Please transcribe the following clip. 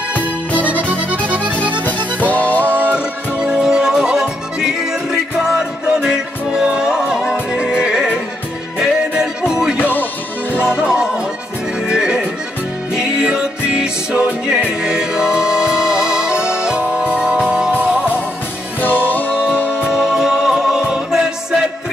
Porto il ricordo nel cuore e nel buio la notte io ti sognerò. Non essere.